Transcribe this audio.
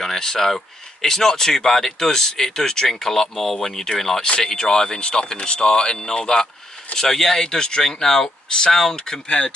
Honest. So it's not too bad. It does drink a lot more when you're doing like city driving, stopping and starting and all that. So yeah, it does drink. Now, sound compared